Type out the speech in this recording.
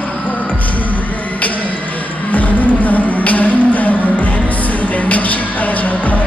너는 너무 아름다워. 내 모습에 넋이 빠져버려.